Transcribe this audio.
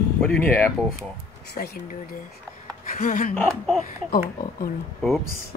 What do you need an apple for? So I can do this. Oh no. Oops.